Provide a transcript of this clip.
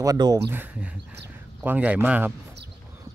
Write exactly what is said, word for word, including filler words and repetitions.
ว่าโดม กว้างใหญ่มากครับ